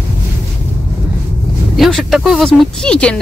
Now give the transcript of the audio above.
Лешек такой возмутительный.